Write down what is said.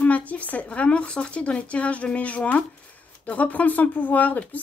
C'est vraiment ressorti dans les tirages de mai-juin, de reprendre son pouvoir, de plus